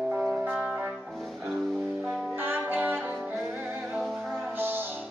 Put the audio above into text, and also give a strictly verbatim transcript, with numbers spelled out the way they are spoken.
I've got a girl crush.